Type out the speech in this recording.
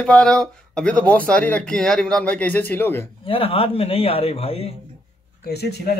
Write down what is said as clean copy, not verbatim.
पा रहे हो, अभी तो बहुत सारी रखी है यार इमरान भाई, कैसे छीलोगे? यार हाथ में नहीं आ रही भाई, कैसे छीला।